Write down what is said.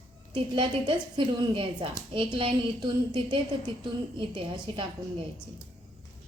तिथल्या तिथेच फिरवून घ्यायचा. एक लाईन इथून तिथे तर तिथून इथे अशी टाकून घ्यायची.